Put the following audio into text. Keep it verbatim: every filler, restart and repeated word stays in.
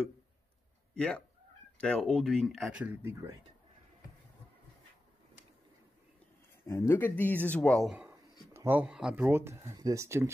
Yeah, they are all doing absolutely great. And look at these as well. Well, I brought this chinchilla.